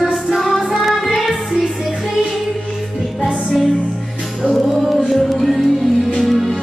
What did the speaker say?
Instant indécis s'écrit, mais passé aujourd'hui.